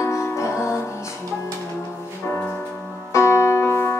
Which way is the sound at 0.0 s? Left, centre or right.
Left.